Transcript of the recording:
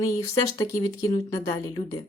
Їх все ж таки відкинуть надалі, люди.